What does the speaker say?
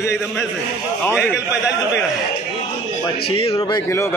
एकदम में से कौन सी? कल 45 रुपये का। 25 रुपए किलो।